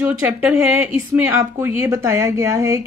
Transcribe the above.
जो चैप्टर है इसमें आपको ये बताया गया है।